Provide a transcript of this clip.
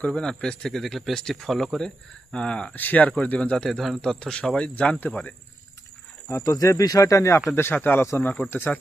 করবেন, আর পেজ থেকে দেখলে পেজটি ফলো করে শেয়ার করে দিবেন, যাতে এ ধরনের তথ্য সবাই জানতে পারে। তো যে বিষয়টা নিয়ে আপনাদের সাথে আলোচনা করতে চাচ্ছি।